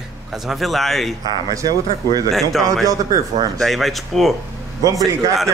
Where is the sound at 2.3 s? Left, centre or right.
Centre.